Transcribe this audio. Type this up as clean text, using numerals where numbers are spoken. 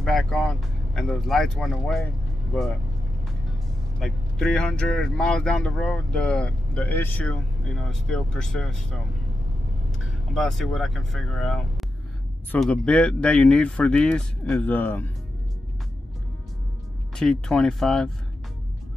Back on, and those lights went away. But like 300 miles down the road, the issue, you know, still persists. So I'm about to see what I can figure out. So the bit that you need for these is a T25.